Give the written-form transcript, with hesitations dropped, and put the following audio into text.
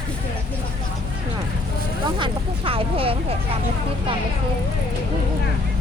น่ะ ต้องหันไปคือขายแพงแท้ กำละ 10 กำละ 10